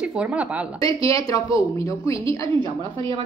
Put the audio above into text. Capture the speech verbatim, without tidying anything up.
Si forma la palla perché è troppo umido, quindi aggiungiamo la farina.